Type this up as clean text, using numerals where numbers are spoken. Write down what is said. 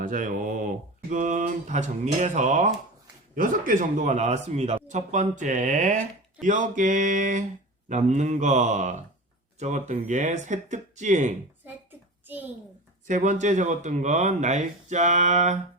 맞아요. 지금 다 정리해서 6개 정도가 나왔습니다. 첫 번째, 기억에 남는 것 적었던 게 새 특징. 새 특징. 세 번째 적었던 건 날짜.